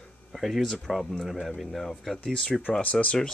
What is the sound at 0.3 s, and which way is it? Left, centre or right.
Speech, centre.